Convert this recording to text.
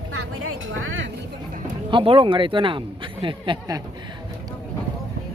ตากไว้ได้ตัวมีคนสั่ง เฮาบ่ลงอะไรตัวน้ำ